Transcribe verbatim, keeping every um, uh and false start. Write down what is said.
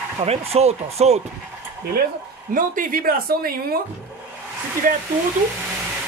Tá vendo? Solto, ó, solto. Beleza? Não tem vibração nenhuma. Se tiver tudo,